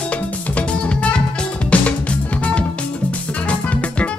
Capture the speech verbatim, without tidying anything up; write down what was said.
(no speech)